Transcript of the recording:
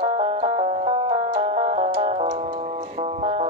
(no speech)